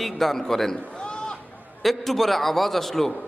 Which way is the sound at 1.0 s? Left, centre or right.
Left.